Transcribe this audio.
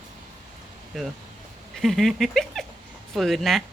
ดู ฝืนนะ